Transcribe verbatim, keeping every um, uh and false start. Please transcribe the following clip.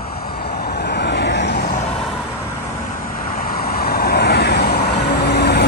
(no speech)